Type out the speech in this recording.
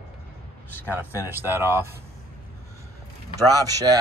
Just kind of finish that off. Drive shaft.